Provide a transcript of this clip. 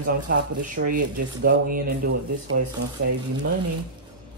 On top of the shred, just go in and do it this way. It's gonna save you money.